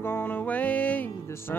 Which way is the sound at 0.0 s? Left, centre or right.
Left.